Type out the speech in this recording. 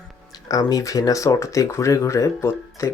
আমি ভেনাস অটোতে ঘুরে ঘুরে প্রত্যেক।